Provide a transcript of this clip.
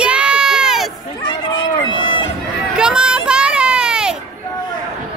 Yes! Come on, buddy!